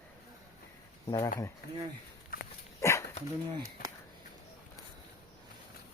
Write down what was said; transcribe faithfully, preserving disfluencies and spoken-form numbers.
দাদা খানে। নিয়ে আয়। নিয়ে আয়।